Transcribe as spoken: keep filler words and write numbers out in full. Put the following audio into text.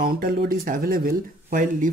Counter load is available while lift.